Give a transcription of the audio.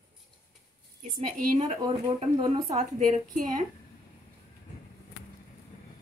इसमें इनर और बॉटम दोनों साथ दे रखी हैं।